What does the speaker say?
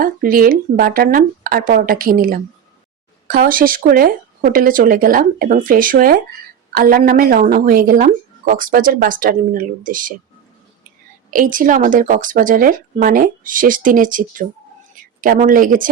Grill, butter নান আর পরোটা খেয়ে নিলাম। খাওয়া শেষ করে হোটেলে চলে গেলাম এবং ফ্রেশ হয়ে আল্লাহর নামে রওনা হয়ে গেলাম কক্সবাজার বাস টার্মিনাল উদ্দেশ্যে। এই ছিল আমাদের কক্সবাজারের মানে শেষ দিনের চিত্র। কেমন লেগেছে?